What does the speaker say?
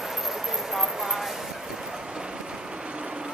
Everything's offline.